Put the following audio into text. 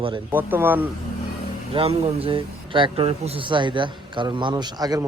পারেন। বর্তমান গ্রামগঞ্জে ট্র্যাক্টরের প্রচুর চাহিদা, কারণ মানুষ আগের মতো।